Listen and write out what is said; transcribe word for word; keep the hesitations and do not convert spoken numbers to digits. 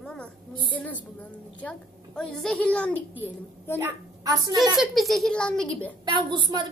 Ama mideniz bulanacak. O yüzden zehirlendik diyelim. Yani Ya aslında ben, küçük bir zehirlenme gibi. Ben kusmadım.